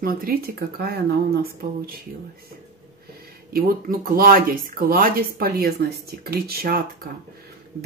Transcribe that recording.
Смотрите, какая она у нас получилась. И вот, ну, кладезь, кладезь полезности, клетчатка.